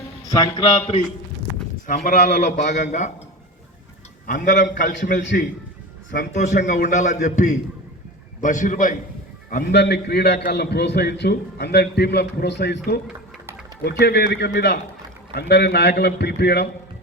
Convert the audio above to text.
సంక్రాంతి సంబరాలలో భాగంగా అందరం కలిసిమెలిసి సంతోషంగా ఉండాలని చెప్పి బషీర్ భాయ్ అందరినీ క్రీడాకారులను ప్రోత్సహించు, అందరి టీంలను ప్రోత్సహిస్తూ ఒకే వేదిక మీద అందరి నాయకులను పిలిపించడం.